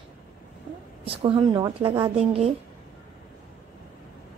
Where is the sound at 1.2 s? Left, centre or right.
Centre.